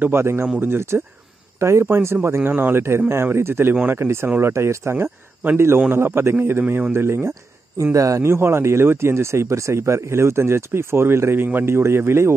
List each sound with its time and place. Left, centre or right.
0.0 s speech: right
2.5 s speech: right
3.1 s speech: right
5.0 s speech: right
7.7 s speech: right